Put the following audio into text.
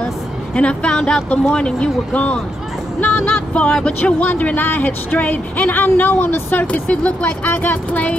And I found out the morning you were gone. No, not far, but you're wondering I had strayed. And I know on the surface it looked like I got played.